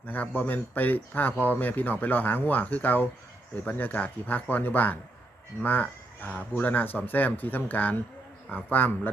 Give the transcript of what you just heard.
นะครับบ่แม่นไปพาพ่อแม่พี่น้องไปรอหางัวคือเก่าเป็นบรรยากาศที่พักผ่อนอยู่บ้าน มา บูรณะซ่อมแซมที่ทำการ ฟาร์ม